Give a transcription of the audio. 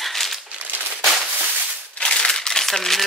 Some